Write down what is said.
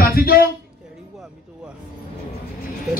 Àtijọ́.